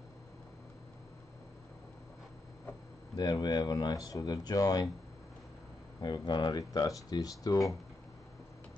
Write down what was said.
There we have a nice solder joint. We're gonna retouch these two.